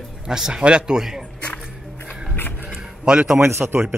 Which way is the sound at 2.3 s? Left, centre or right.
Left.